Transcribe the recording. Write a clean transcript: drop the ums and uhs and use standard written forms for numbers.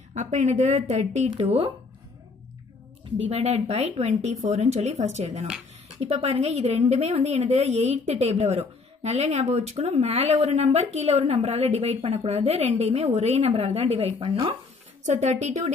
அப்போ என்னது 32 divided by 24ன்னு சொல்லி ஃபர்ஸ்ட் எழுதணும். இப்போ பாருங்கள், இது ரெண்டுமே வந்து எனது 8th table வரும். நல்லா ஞாபகம் வச்சுக்கணும், மேலே ஒரு நம்பர் கீழே ஒரு நம்பரால் டிவைட் பண்ணக்கூடாது, ரெண்டையுமே ஒரே நம்பரால் தான் டிவைட் பண்ணணும். ஸோ 32.